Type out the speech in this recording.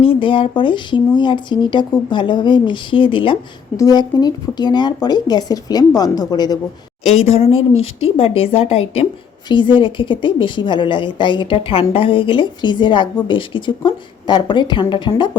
চিনি দেওয়ার পরে সিমুই আর চিনিটা খুব ভালোভাবে মিশিয়ে দিলাম। 2-1 মিনিট ফুটিয়ে নেওয়ার পরেই গ্যাসের ফ্লেম বন্ধ করে দেবো। এই ধরনের মিষ্টি বা ডেজার্ট আইটেম ফ্রিজে রেখে খেতেই বেশি ভালো লাগে, তাই এটা ঠান্ডা হয়ে গেলে ফ্রিজে রাখবো বেশ কিছুক্ষণ, তারপরে ঠান্ডা ঠান্ডা।